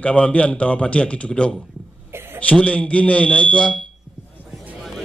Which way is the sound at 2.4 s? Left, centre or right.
Centre.